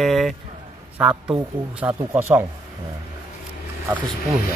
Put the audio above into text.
110 110 ya.